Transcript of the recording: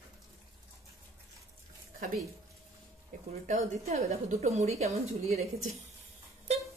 খাবি? এ কুড়িটাও দিতে হবে। দেখো দুটো মুড়ি কেমন ঝুলিয়ে রেখেছে।